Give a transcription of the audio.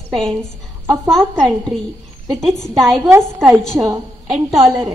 Spans of our country with its diverse culture and tolerance.